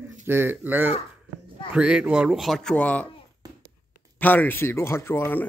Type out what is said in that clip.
Ces lawv create ua lub qhov tsua, Paris lub qhov tsua no.